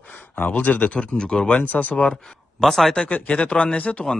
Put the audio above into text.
Бул жерде төртүнчү горбольницасы бар. Баса айта кете турган нерсе, туугандар.